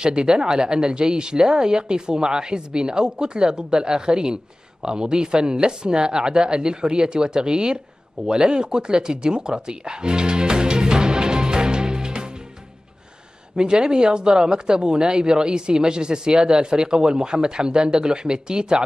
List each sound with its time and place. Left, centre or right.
0.0 s speech: right
8.3 s a sound: right
13.6 s speech: right